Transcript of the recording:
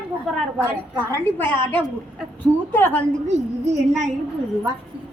கூப்பிடுறாரு பாரு. கரண்டி பையாட்டே சூத்துல கலந்துக்கிட்டு இது என்ன இருக்கு இது வா.